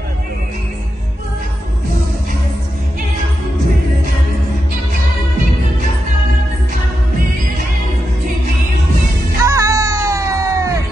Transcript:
Hey!